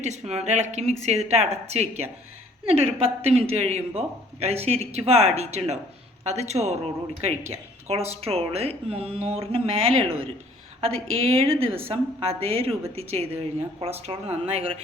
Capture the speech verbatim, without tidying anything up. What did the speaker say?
Teaspoon കൊണ്ട് ഇളക്കി mix ചെയ്തിട്ട് അടച്ച് വെക്കുക. എന്നിട്ടൊരു പത്ത് മിനിറ്റ് കഴിയുമ്പോൾ അത് ശരിക്കും വാടിയിട്ടുണ്ടാവും. അത് ചോറോടുകൂടി കഴിക്കുക. കൊളസ്ട്രോള് മുന്നൂറിന് മേലെയുള്ളവർ അത് ഏഴ് ദിവസം അതേ രൂപത്തിൽ ചെയ്ത് കഴിഞ്ഞാൽ കൊളസ്ട്രോൾ നന്നായി കുറയും.